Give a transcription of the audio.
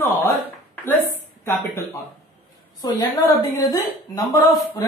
R plus capital R. So nr அப்படிங்கிறது number of